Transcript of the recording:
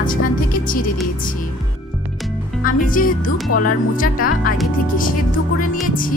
মাঝখান থেকে চিড়ে দিয়েছি। আমি যেহেতু কলার মোচাটা আগে থেকে সেদ্ধ করে নিয়েছি,